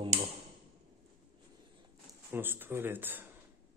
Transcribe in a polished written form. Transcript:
Bu. Bunisi tualet.